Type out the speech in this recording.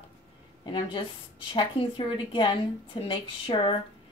And I'm just checking through it again to make sure.